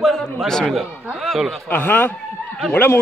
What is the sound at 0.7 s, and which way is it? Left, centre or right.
Speech, centre.